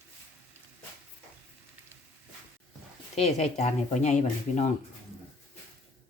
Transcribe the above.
เทใส่จานให้พ่อใหญ่บัดนี้พี่น้อง